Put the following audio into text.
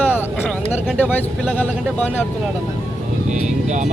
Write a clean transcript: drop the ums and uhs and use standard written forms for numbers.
అందరికంటే వయసు పిల్లగాళ్ళ కంటే బాగానే ఆడుతున్నాడు అన్న. ఓకే, ఇంకా.